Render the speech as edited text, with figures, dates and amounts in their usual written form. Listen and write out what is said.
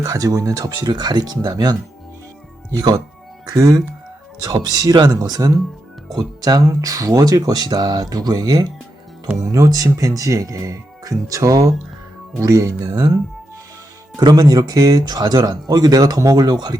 가지고 있는 접시를 가리킨다면 이것, 그 접시라는 것은 곧장 주어질 것이다. 누구에게? 동료 침팬지에게. 근처 우리에 있는. 그러면 이렇게 좌절한, 이거 내가 더 먹으려고.